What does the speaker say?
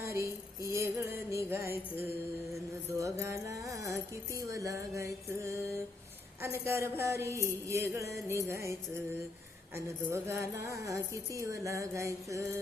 येगळं निघायचं न दोघाला किती व लागायचं. अन कारभारी येगळं निघायचं अन दोघाला किती व लागायचं.